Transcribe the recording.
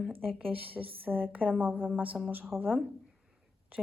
Jakieś z kremowym masłem orzechowym.